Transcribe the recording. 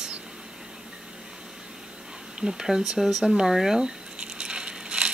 The Princess and Mario.